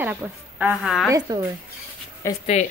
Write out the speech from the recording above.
Pues. Ajá. De esto, güey. Este,